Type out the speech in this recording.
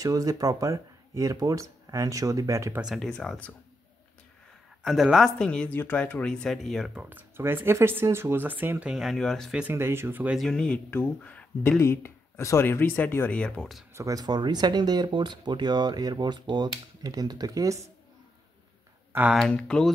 Shows the proper AirPods and show the battery percentage also. And the last thing is you try to reset AirPods. So guys, if it still shows the same thing and you are facing the issue, so guys, you need to reset your AirPods. So guys, for resetting the AirPods, put your AirPods both it into the case and close.